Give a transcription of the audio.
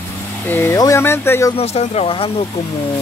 Obviamente ellos no están trabajando como